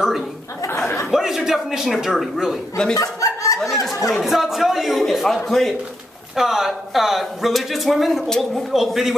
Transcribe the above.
Dirty. What is your definition of dirty, really? Let me just clean it. Because I'll tell you. I'll clean it. Religious women, old bitty.